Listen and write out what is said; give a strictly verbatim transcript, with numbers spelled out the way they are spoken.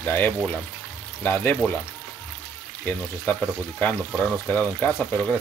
La ébola, la débola, que nos está perjudicando por habernos quedado en casa, pero gracias.